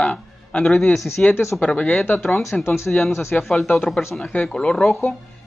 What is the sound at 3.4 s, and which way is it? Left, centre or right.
Speech, centre.